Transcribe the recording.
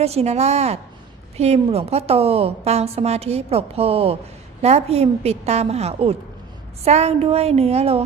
ชินราช พิมพ์หลวงพ่อโต ปางสมาธิปรกโพ และพิมพ์ปิดตามหาอุด สร้างด้วยเนื้อโล